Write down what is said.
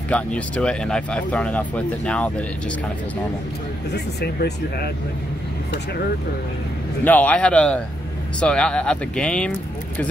Gotten used to it, and I've thrown enough with it now that it just kind of feels normal. Is this the same brace you had when you first got hurt? Or No, I had a, so at the game, because